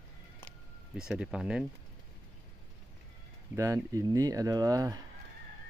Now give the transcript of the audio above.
Bisa dipanen. Dan ini adalah